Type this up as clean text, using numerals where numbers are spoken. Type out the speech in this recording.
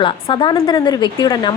സദാനന്ദൻ എന്നൊരു വ്യക്തിയുടെ